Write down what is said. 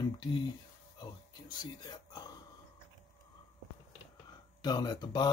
Oh, you can't see that. Down at the bottom.